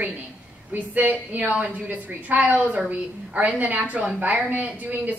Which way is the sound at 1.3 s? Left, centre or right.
Right.